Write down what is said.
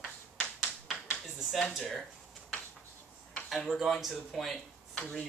is the center, and we're going to the point 3,